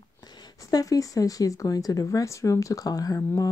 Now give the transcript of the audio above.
Steffy says she's going to the restroom to call her mom.